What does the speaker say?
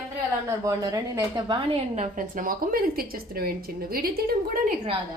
అందరూ ఎలా ఉన్నారు? బాగున్నారా? నేనైతే బాగానే ఉన్నా ఫ్రెండ్స్. నా ముఖం మీదకి తెచ్చేస్తున్నావు ఏంటి చిన్న? వీడియో తీయడం కూడా నీకు రాదా?